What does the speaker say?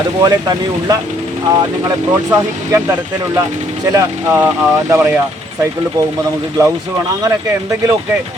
അതുപോലെ തന്നെയുള്ള നിങ്ങളെ പ്രോത്സാഹിപ്പിക്കാൻ തരത്തിലുള്ള ചില എന്താ പറയുക, സൈക്കിളിൽ പോകുമ്പോൾ നമുക്ക് ഗ്ലൗസ് വേണം, അങ്ങനെയൊക്കെ എന്തെങ്കിലുമൊക്കെ.